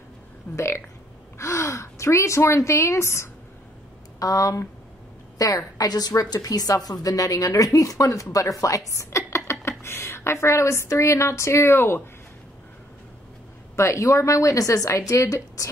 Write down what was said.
There. Three torn things. There, I just ripped a piece off of the netting underneath one of the butterflies. I forgot it was three and not two. But you are my witnesses. I did